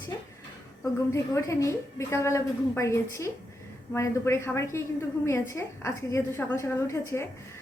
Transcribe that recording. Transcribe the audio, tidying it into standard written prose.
ও ঘুম থেকে ওঠেনি, বিকালবেলা ওকে ঘুম পাড়িয়েছি, মানে দুপুরে খাবার খেয়ে কিন্তু ঘুমিয়েছে। আজকে যেহেতু সকাল সকাল উঠেছে।